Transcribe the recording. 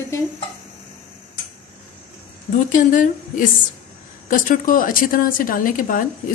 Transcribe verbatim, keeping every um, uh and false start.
दूध के अंदर इस कस्टर्ड को अच्छी तरह से डालने के बाद।